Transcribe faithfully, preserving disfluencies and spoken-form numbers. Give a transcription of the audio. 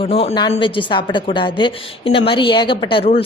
Non veg சாப்பிடக்கூடாது, இந்த மாதிரி ஏகப்பட்ட ரூல்ஸ்.